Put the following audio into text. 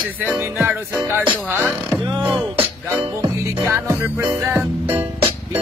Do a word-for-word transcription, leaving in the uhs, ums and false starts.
Si Sir Minardo, Sir Carlo, ha? Yo! Garbong Iliganon represent.